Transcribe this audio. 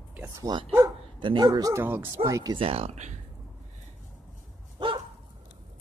Guess what? The neighbor's dog Spike is out.